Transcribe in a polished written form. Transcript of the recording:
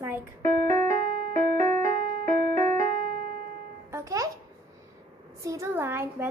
Like, okay? See the line where